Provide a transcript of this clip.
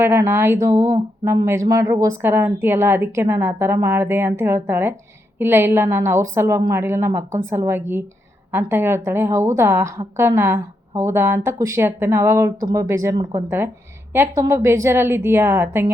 ಬೇಡಣ್ಣ, ಇದು ನಮ್ಮ ಯಜಮಾನ್ರಿಗೋಸ್ಕರ ಅಂತೀಯಲ್ಲ, ಅದಕ್ಕೆ ನಾನು ಆ ಥರ ಮಾಡಿದೆ ಅಂತ ಹೇಳ್ತಾಳೆ. ಇಲ್ಲ ಇಲ್ಲ, ನಾನು ಅವ್ರ ಸಲುವಾಗಿ ಮಾಡಿಲ್ಲ, ನಮ್ಮ ಅಕ್ಕನ ಸಲುವಾಗಿ ಅಂತ ಹೇಳ್ತಾಳೆ. ಹೌದಾ ಅಕ್ಕನ, ಹೌದಾ ಅಂತ ಖುಷಿ ಆಗ್ತಾನೆ. ಆವಾಗ ಅವಳು ತುಂಬ ಬೇಜಾರು ಮಾಡ್ಕೊತಾಳೆ. ಯಾಕೆ ತುಂಬ ಬೇಜಾರಲ್ಲಿದ್ದೀಯಾ ತಂಗಿ?